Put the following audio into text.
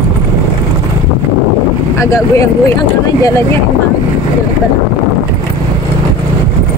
Agak goyang-goyang karena jalannya emang jelek banget.